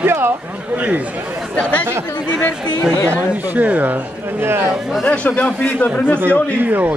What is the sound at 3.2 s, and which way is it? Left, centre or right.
Speech, right.